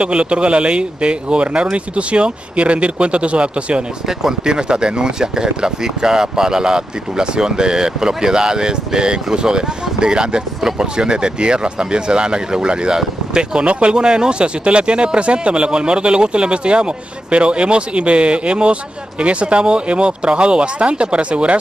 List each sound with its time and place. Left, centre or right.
0.0 s speech: right
4.2 s speech: centre